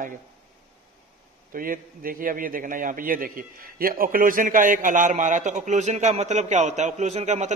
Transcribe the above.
तो ये देखिए, अब ये देखना यहाँ पे, ये देखिए ये ऑक्लूजन का एक अलार्म आ रहा है। तो ऑक्लूजन का मतलब क्या होता है? ऑक्लूजन का मतलब